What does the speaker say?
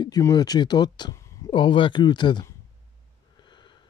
Gyümölcsét ott, ahová küldted.